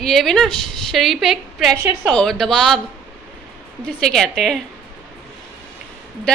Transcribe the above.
ये भी ना शरीर पे एक प्रेशर सा हो, दबाव जिसे कहते हैं।